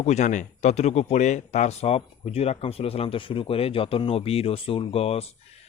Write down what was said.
জানে ততটুকু পড়ে তার সব হুজুর আকরাম সাল্লাল্লাহু আলাইহি সাল্লাম তো শুরু করে যত নবী রসুল গস।